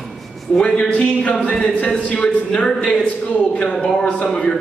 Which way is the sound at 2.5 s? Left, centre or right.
Left.